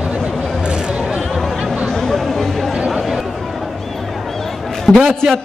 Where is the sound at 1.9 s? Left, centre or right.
Centre.